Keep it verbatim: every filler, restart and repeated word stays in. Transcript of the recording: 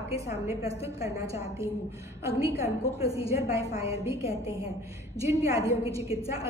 आपके सामने प्रस्तुत करना चाहती हूँ। अग्निकर्म को procedure by fire भी कहते हैं। जिन व्याधियों की चिकित्सा।